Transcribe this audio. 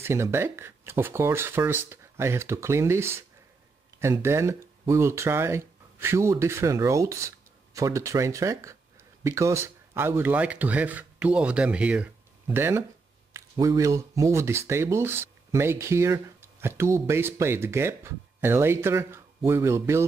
In the back. Of course, first I have to clean this, and then we will try few different roads for the train track, because I would like to have two of them here. Then we will move these tables, make here a two base plate gap, and later we will build.